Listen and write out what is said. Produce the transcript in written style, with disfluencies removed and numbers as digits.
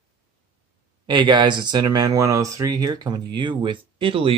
Hey guys, it's Enderman103 here coming to you with Italy